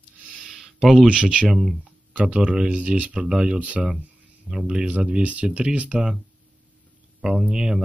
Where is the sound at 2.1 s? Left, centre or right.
Right.